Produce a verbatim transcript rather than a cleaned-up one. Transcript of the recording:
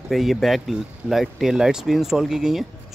पे ये back light, tail lights भी इंस्टॉल की गई हैं।